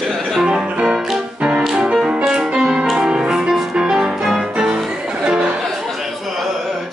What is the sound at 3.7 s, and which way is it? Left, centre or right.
Music, centre.